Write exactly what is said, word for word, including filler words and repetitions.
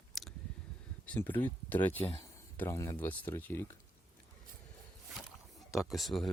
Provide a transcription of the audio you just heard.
Всім привіт, третє травня, двадцять третій рік. Так ось виглядає.